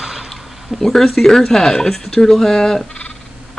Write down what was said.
Where's the earth hat? It's the turtle hat.